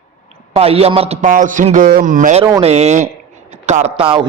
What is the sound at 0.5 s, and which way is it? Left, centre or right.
A man's voice, right.